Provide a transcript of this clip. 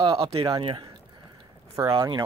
update on you for, you know,